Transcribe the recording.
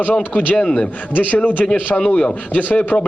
Porządku dziennym, gdzie się ludzie nie szanują, gdzie swoje problemy.